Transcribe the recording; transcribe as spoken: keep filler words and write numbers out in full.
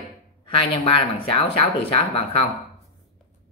hai nhân ba là bằng sáu, sáu trừ sáu là bằng không.